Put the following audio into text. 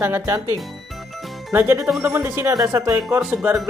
Sangat cantik. Nah, jadi teman-teman di sini ada satu ekor sugar.